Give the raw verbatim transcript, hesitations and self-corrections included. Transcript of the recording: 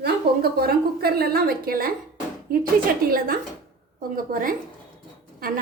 தான் பொங்க போகிறோம். குக்கர்லலாம் வைக்கலை, இட்லி சட்டியில் தான் பொங்க போகிறேன்.